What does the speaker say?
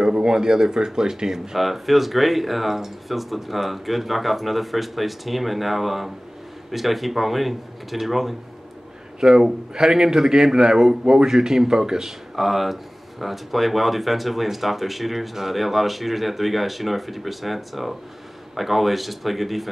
Over one of the other first place teams? Feels great. Feels good to knock off another first place team, and now we just got to keep on winning, continue rolling. So heading into the game tonight, what was your team focus? To play well defensively and stop their shooters. They have a lot of shooters. They have three guys shooting over 50%. So, like always, just play good defense.